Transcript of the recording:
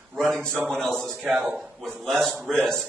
Running someone else's cattle with less risk.